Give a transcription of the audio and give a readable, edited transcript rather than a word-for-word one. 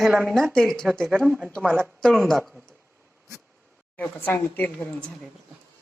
ह्याला मी ना तेल ठेवते गरम आणि तुम्हाला तळून दाखवते. हे का, चांगलं तेल गरम झाले बरं का.